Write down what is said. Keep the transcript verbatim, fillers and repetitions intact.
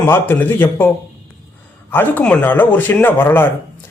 மாத்துனது எப்போ? அதுக்கு முன்னால் ஒரு சின்ன வரலாறு.